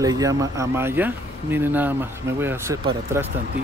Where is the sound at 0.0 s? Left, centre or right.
Centre.